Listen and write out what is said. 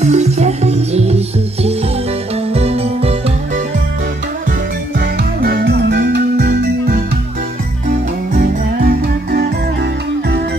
Janji suci.